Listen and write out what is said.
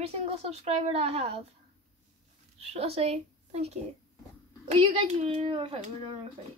Every single subscriber that I have, I say thank you. Oh, you guys, you.